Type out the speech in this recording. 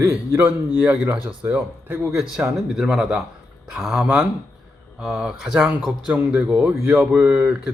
이런 이야기를 하셨어요. 태국의 치안은 믿을만하다. 다만 가장 걱정되고 위협을 이렇게